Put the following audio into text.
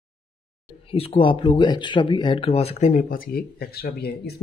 इसको आप लोग एक्स्ट्रा भी ऐड करवा सकते हैं, मेरे पास ये एक्स्ट्रा भी है। इसमें।